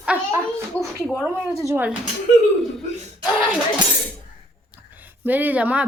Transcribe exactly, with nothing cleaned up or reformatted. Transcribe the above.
উফ, কি গরম হয়ে গেছে জল। বেরিয়ে যা মা।